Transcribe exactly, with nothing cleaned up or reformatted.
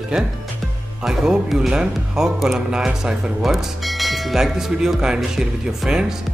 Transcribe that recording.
Hai. I hope you learn how columnar cipher works. If you like this video, kindly share with your friends.